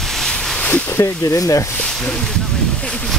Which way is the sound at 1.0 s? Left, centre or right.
Left.